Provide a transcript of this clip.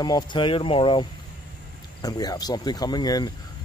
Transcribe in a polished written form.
Off today or tomorrow, and we have something coming in.